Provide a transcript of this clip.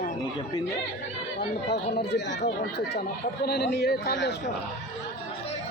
నువ్వు చెప్పింది? నన్ను 11.5 చెప్పి 11 తెచ్చాను. పట్టుకుని నీ ఏ తాళ్ళు వేసుకో.